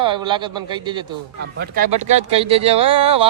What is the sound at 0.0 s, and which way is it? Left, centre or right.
Speech, centre.